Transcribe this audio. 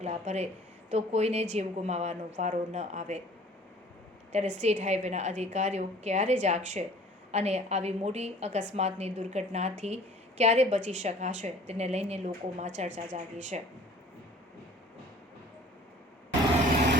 પગલાં ભરે તો કોઈને જીવ ગુમાવવાનો વારો ન આવે. ત્યારે સ્ટેટ હાઈવેના અધિકારીઓ ક્યારે જાગશે અને આવી મોટી અકસ્માતની દુર્ઘટનાથી ક્યારે બચી શકાશે, તેને લઈને લોકોમાં ચર્ચા જાગી છે.